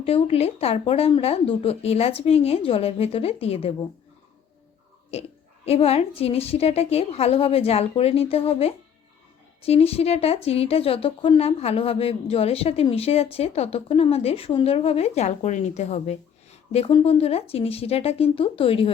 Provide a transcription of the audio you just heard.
ফুটে উঠলে তারপর আমরা দুটো এলাচ ভেঙে জলের ভেতরে দিয়ে দেব। এবার চিনির শিরাটাকে ভালোভাবে জাল করে নিতে হবে। চিনির শিরাটা, চিনিটা যতক্ষণ না ভালোভাবে জলের সাথে মিশে যাচ্ছে ততক্ষণ আমাদের সুন্দরভাবে জাল করে নিতে হবে। দেখুন বন্ধুরা, চিনি শিরাটা কিন্তু তৈরি হয়ে।